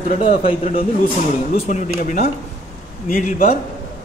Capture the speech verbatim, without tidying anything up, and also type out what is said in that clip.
Thread five thread வந்து loose பண்ணி விடுங்க. லூஸ் பண்ணி விட்டீங்க அப்படின்னா நீடில் பார்.